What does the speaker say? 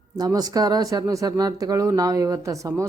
ನಮಸ್ಕಾರ ಶರಣು ಶರಣಾರ್ಥಿಗಳು. ನಾವು ಇವತ್ತು ಸಮೋಸ.